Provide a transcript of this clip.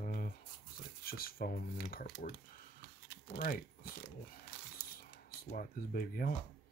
It's just foam and then cardboard. Right, so slide this baby out.